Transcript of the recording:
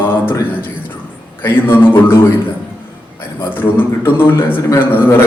മാത്രമേ ഞാൻ ചെയ്തിട്ടുള്ളൂ. കയ്യിൽ നിന്നൊന്നും കൊണ്ടുപോയില്ല, അതിന് മാത്രമൊന്നും കിട്ടുന്നുമില്ല സിനിമയെന്ന്, അത് വേറെ.